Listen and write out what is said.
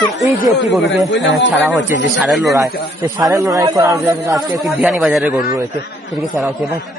এই যে একটি গরুকে ছাড়া হচ্ছে, যে ষাঁড়ের লড়াই, সেই ষাঁড়ের লড়াই করার জন্য আজকে একটি বিয়ানীবাজারের গরু রয়েছে, সেটিকে ছাড়া হচ্ছে এবং।